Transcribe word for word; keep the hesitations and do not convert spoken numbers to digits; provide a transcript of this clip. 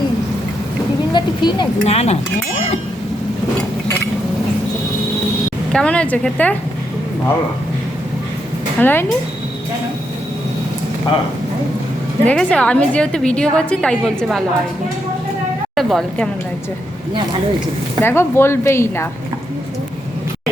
Tiffin বাটি free নাকি? না না। কেমন হয়েছে খেতে? ভালো না। ভালো হয়নি? হ্যাঁ। দেখেছো, আমি যেহেতু ভিডিও করছি তাই বলছে ভালো হয়নি। বল কেমন হয়েছে? না, ভালো হয়েছে। দেখো বলবেই না।